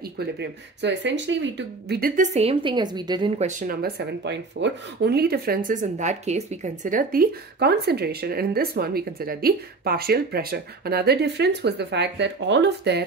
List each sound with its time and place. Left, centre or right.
0.2 s speech: right